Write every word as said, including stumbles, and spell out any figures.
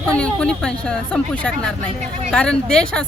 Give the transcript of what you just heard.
कोणी कोणी पण श- संपू शकणार नाही, कारण देश हा.